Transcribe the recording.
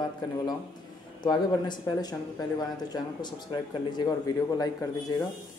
बात करने वाला हूँ। तो आगे बढ़ने से पहले चैनल पर पहली बार आए तो चैनल को सब्सक्राइब कर लीजिएगा और वीडियो को लाइक कर दीजिएगा।